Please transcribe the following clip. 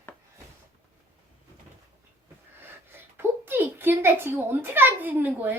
폭지 근데 지금 언제까지 있는 거예요?